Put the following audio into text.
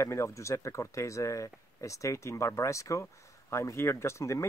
Family of Giuseppe Cortese estate in Barbaresco. I'm here just in the